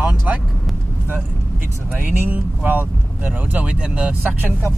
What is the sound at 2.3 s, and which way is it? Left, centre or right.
Speech, right.